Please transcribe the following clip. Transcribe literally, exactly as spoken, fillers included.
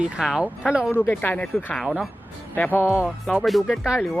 สีขาว ถ้าเราเอาดูไกลๆเนี่ยคือขาวเนาะแต่พอเราไปดูใกล้ๆหรือ